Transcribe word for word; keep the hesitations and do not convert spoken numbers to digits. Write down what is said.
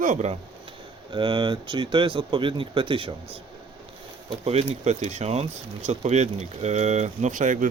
Dobra. E, czyli to jest odpowiednik P tysiąc. Odpowiednik P tysiąc, znaczy odpowiednik, e, nowsza jakby.